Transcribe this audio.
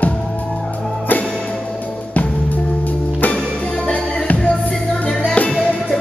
You got that little girl sitting on your lap playing with your